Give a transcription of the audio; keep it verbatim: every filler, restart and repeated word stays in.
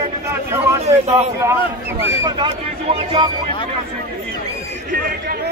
But that is what I'm.